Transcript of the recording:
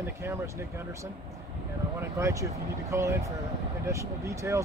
The camera is Nick Gunderson, and I want to invite you, if you need to call in for additional details.